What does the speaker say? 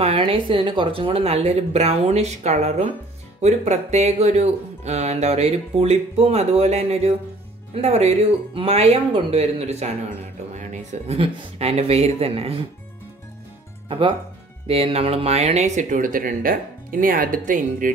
Mayonnaise ഇതിന് കുറച്ചും കൂടെ നല്ലൊരു ബ്രൗണിഷ് കളറും ഒരു പ്രത്യേക ഒരു എന്താ പറയുക ഒരു പുളിപ്പും അതുപോലെ തന്നെ ഒരു എന്താ പറയുക ഒരു മയം കൊണ്ടുവരുന്നൊരു സാധനമാണ് കേട്ടോ മയോണൈസ്, അതിന്റെ പേര് തന്നെ. അപ്പോൾ നമ്മൾ മയോണൈസ് ഇട്ട് കൊടുത്തിട്ടുണ്ട്. ഇനി അടുത്ത ഇൻഗ്രീഡിയൻറ്റ്.